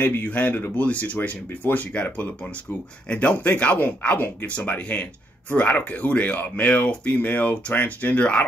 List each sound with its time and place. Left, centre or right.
0.0 s speech: left